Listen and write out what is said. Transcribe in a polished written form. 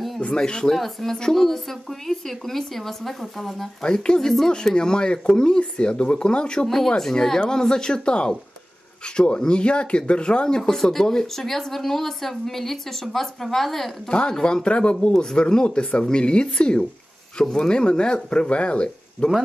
Ні, не Знайшли. зверталися. Ми Чому? звернулися в комісію, комісія вас викликала на А яке засідання. відношення має комісія до виконавчого Ми є провадження? Я вам зачитав, що ніякі державні Ви хочете, посадові. щоб я звернулася в міліцію, щоб вас привели до мене? Так, вам треба було звернутися в міліцію, щоб вони мене привели. До мене.